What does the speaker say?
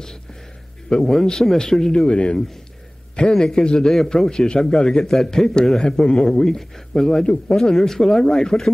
But one semester to do it in. Panic as the day approaches. I've got to get that paper and I have one more week. What will I do? What on earth will I write? What can